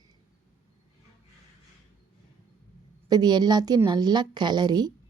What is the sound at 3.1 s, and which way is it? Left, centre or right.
A woman's voice, centre.